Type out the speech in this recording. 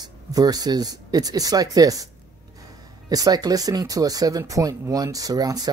Versus, it's like this. It's like listening to a 7.1 surround sound.